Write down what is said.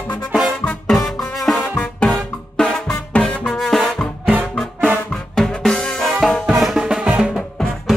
(no speech)